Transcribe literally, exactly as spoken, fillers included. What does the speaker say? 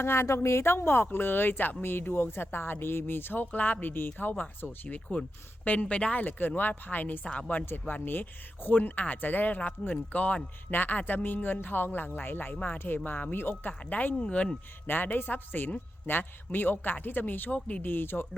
งานตรงนี้ต้องบอกเลยจะมีดวงชะตาดีมีโชคลาภดีๆเข้ามาสู่ชีวิตคุณ เป็นไปได้เหลือเกินว่าภายในสามวันเจ็ดวันนี้ คุณอาจจะได้รับเงินก้อนนะอาจจะมีเงินทองหลั่งไหลไหลมาเทมา มีโอกาสได้เงินนะได้ทรัพย์สินนะมีโอกาสที่จะมีโชคดีๆ